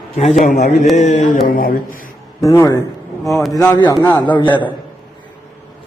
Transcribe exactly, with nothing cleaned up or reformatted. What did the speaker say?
ငါယုံပါပြီလေယုံပါပြီနင်တို့လေဟောဒီလောက်ပြီးတော့ငါလောက်ရက်တော့။